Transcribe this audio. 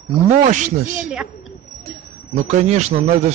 Мощность! Ну, конечно, надо.